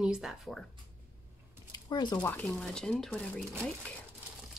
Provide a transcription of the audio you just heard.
Use that for. Or as a walking legend, whatever you like.